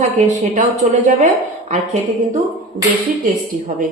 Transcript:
থাকে সেটাও চলে যাবে আর খেতে কিন্তু বেশি টেস্টি হবে।